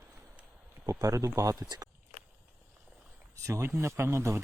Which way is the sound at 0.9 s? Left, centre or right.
Right.